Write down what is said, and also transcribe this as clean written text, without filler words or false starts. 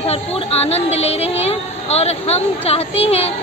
भरपूर आनंद ले रहे हैं और हम चाहते हैं।